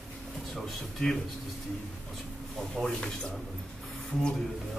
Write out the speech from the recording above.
Zo subtiel is. Dus als je voor een podium moet staan, dan voelde je het wel.